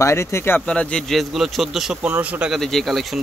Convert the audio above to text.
বাইরে থেকে আপনারা যে ড্রেসগুলো 1400-1500 টাকাতে যে কালেকশন।